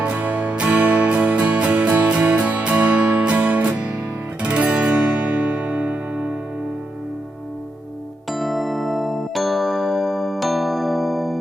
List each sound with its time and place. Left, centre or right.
0.0 s music: right
8.3 s music: centre